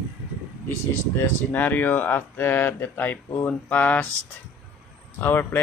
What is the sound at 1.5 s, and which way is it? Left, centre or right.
Speech, left.